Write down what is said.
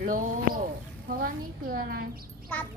โล เพราะว่านี่คืออะไร กับ